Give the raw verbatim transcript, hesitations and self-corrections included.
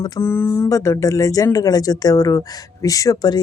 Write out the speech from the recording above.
ತುಂಬ ದೊಡ್ಡ ಲೆಜೆಂಡ್ಗಳ ಜೊತೆ ಅವರು ವಿಶ್ವ ಪರಿ.